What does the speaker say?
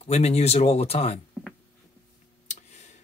Women use it all the time.